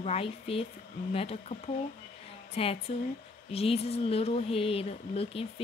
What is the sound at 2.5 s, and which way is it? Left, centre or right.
Speech, left.